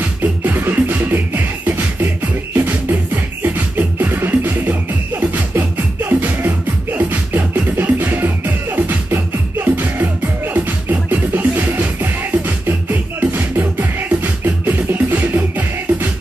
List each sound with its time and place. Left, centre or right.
0.0 s music: right